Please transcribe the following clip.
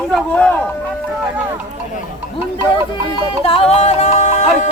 문대지 나와라.